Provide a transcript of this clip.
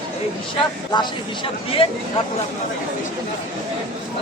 এই হিসাব, লাশের হিসাব দিয়ে তারপরে আপনারা।